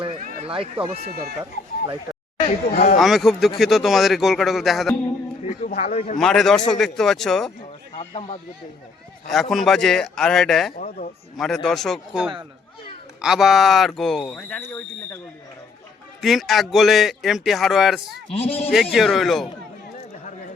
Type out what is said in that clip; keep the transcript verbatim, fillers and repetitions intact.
Like তো অবশ্যই দরকার, লাইকটা। আমি খুব দুঃখিত তোমাদের গোল কাটাগুলো দেখা। মাঠে দর্শক দেখতে পাচ্ছ, এখন বাজে আড়াইটায়। মাঠে দর্শক খুব। আবার গোল, তিন এক গোলে এমটি হার্ডওয়্যার্স এগিয়ে রইল।